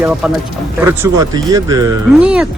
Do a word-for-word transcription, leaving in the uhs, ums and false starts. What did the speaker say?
По ночам. Працювати є де? Нет.